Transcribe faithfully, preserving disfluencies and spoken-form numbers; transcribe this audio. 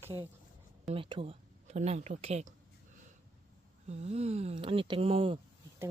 แขกเห็นไหมถั่วถั่วนั่งถั่วแขก อืมอันนี้แตงโมแตง